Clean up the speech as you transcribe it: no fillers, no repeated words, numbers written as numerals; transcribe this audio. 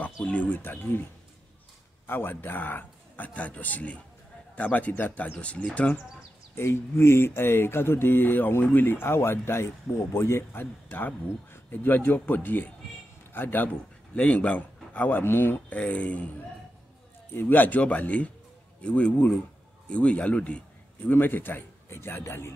Àkọlé ewé tàgìrì, á wà da àtàjọ sílẹ̀. Tá a bá ti da àtàjọ sílẹ̀ tán, ewé ká tó de àwọn ewé lè, á wà da epo ọ̀bọ yẹ, á dàbò ẹjọ́ ajé ọ̀pọ̀ díẹ̀, á dàbò. Lẹ́yìn ìgbà wọn, á wà mú ewé àjẹ́ ọ̀bàlẹ̀, ewé ewúro, ewé ìyálòde, ewé mẹ́tẹ̀ẹ̀ta yìí, ẹ̀jẹ̀ á dalẹ̀.